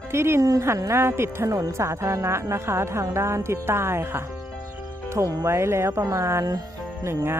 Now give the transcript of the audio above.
ที่ดินหันหน้าติดถนนสาธารณะนะคะ ทางด้านทิศใต้ค่ะ ถมไว้แล้วประมาณ1งาน